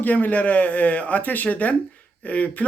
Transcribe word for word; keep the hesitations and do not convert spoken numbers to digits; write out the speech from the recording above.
Gemilere e, ateş eden e,